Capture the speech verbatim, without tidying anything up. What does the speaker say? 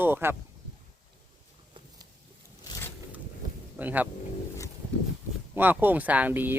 ครับ เบิ่งครับ ว่าโค้งสร้างดี